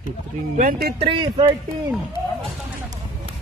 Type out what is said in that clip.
23-13.